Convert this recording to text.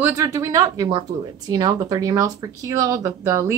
Fluids or do we not give more fluids? You know, the 30 mLs per kilo, the